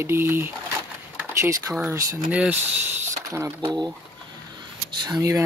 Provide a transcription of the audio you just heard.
Chase cars and this kind of bull. Some even.